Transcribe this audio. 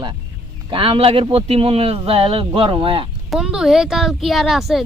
কাম লাগের প্রতি মনে যায় গরম আয়া। বন্ধু হে কাল কি আর আছে?